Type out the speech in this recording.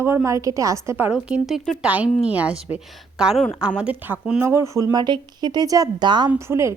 মার্কেটে আসতে পারো, কিন্তু একটু টাইম নিয়ে আসবে, কারণ আমাদের ঠাকুরনগর ফুল মার্কেটে যা দাম ফুলের।